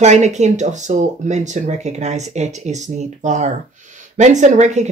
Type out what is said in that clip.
Kleine kind of zo, mensen recognize het is niet waar. Mensen recognize.